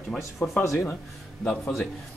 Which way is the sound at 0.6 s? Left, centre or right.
Left.